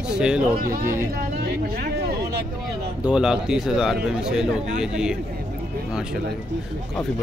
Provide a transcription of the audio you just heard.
Cell हो गई जी, 2,30,000 रुपये में सेल हो गई है जी ये माशाल्लाह काफ़ी।